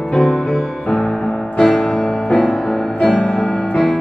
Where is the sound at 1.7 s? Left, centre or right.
Left.